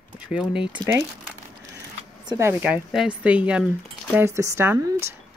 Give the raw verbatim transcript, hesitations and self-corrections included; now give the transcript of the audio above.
which we all need to be. So there we go. There's the, um, there's the stand.